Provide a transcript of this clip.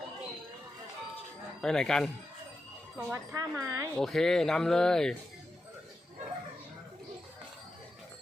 ไปไหนกัน มาวัดท่าไม้ โอเคนำเลย